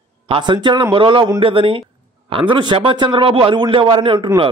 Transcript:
ఆ సంచలనం మరోలా ఉండేదని, అందరూ శభాష్ చంద్రబాబు అని ఉండేవారని అంటున్నారు.